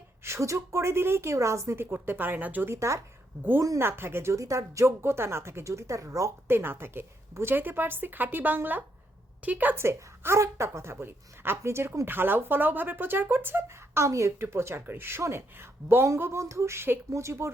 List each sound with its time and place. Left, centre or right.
0.3 s a woman's voice: right
2.6 s speech: right
3.8 s a woman's voice: right
6.5 s a woman's voice: right
9.7 s a woman's voice: right